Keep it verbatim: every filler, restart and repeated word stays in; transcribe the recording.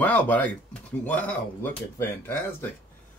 Wow, but I, wow, look at fantastic.